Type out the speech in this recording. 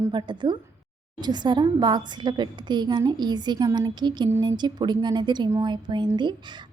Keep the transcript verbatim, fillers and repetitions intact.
పట్టదు. చూసారా, బాక్స్లో పెట్టి తీయగానే ఈజీగా మనకి గిన్నె నుంచి పుడింగ్ అనేది రిమూవ్ అయిపోయింది.